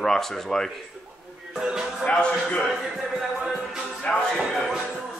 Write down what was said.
Rox is like. Now she's good. Now she's good.